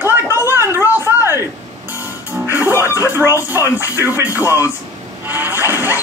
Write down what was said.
Like the wind, Ralphie! What's with Rowlf's fun, stupid clothes?